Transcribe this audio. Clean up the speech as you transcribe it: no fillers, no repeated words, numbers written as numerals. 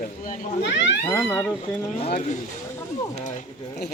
হ্যাঁ, আরো।